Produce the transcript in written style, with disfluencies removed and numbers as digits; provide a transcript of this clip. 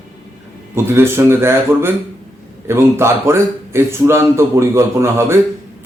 পুতিনের সঙ্গে দেখা করবেন এবং তারপরে এর চূড়ান্ত পরিকল্পনা হবে।